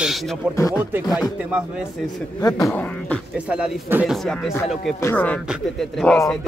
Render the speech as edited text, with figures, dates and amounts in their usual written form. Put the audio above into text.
Sino porque vos te caíste más veces. Esa es la diferencia, pesa lo que pese. Este te estremece, te